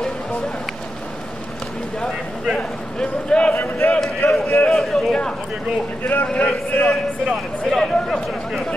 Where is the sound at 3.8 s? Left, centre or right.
Left.